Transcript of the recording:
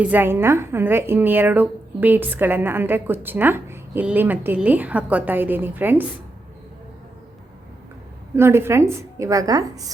ಡಿಸೈನ್ನ, ಅಂದರೆ ಇನ್ನೆರಡು ಬೀಡ್ಸ್ಗಳನ್ನು, ಅಂದರೆ ಕುಚ್ಚನ್ನ ಇಲ್ಲಿ ಮತ್ತು ಇಲ್ಲಿ ಹಾಕ್ಕೋತಾ ಇದ್ದೀನಿ ಫ್ರೆಂಡ್ಸ್. ನೋಡಿ ಫ್ರೆಂಡ್ಸ್, ಇವಾಗ.